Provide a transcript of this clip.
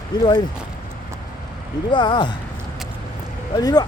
이리 와, 이리. 이리 와. 빨리 이리 와.